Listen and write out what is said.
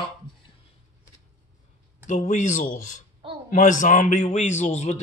The weasels. Oh. My zombie weasels with